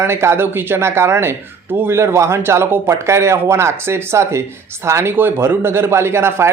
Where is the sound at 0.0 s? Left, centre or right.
Right.